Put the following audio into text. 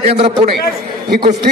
केंद्र पुणे ही कुस्ती.